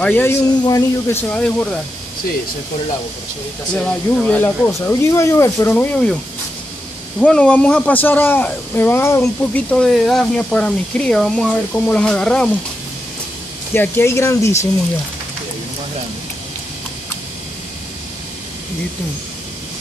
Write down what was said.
Ahí hay un anillo que se va a desbordar. Sí, eso es por el agua, por eso ahorita de la lluvia y la cosa. Hoy iba a llover, pero no llovió. Bueno, vamos a pasar a... Me van a dar un poquito de dafnia para mis crías. Vamos a ver cómo las agarramos. Y aquí hay grandísimos ya. Sí, hay uno más grande. Listo.